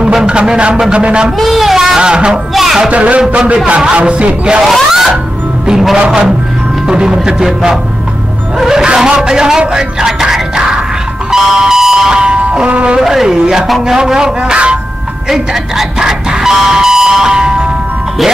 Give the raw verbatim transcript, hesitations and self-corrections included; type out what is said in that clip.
เบิ่งคำแนะนำเบิ่งคำแนะนำ อ่าเขาเขาจะเริ่มต้นด้วยการเอาเศษแก้วออกจากตีนของเราก่อนตัวนี้มันจะเจ็บเนาะ อย่าห้องอย่าห้องจ้าจ้าจ้า เอ้ยอย่าห้องอย่าห้องอย่าห้อง เอ้ยจ้าจ้าจ้าจ้า